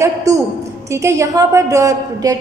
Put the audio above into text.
2, ठीक है। यहाँ पर।